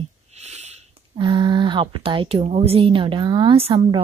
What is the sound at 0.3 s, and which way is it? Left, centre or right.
Speech, right.